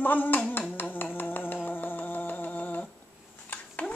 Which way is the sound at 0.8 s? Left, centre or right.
Left.